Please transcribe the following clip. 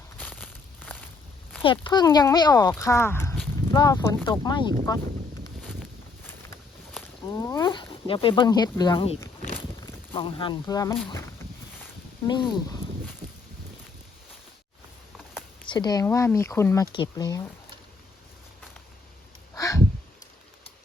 เห็ดผึ้งยังไม่ออกค่ะ รอฝนตกมาอีกก่อน เดี๋ยวไปเบิ่งเห็ดเหลืองอีก หม่องหั้นเผื่อมันมี แสดงว่ามีคนมาเก็บแล้ว